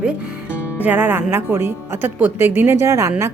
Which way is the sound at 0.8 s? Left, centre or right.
Right.